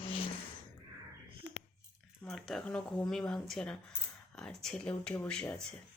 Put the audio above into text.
আমার তো এখনও ঘুমই ভাঙছে না, আর ছেলে উঠে বসে আছে।